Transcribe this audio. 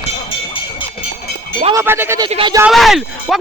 Huwag mo pati si Kuya Joel! Huwag.